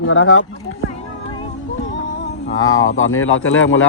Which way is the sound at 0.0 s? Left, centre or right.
Left.